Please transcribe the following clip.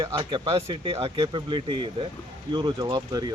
ಆ ಕೆಪಾಸಿಟಿ, ಆ ಕೇಪಬಿಲಿಟಿ ಇದೆ. ಇವರು ಜವಾಬ್ದಾರಿ.